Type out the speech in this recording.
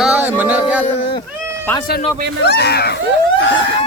મને ક્યાં પાછળનો કેમેરો.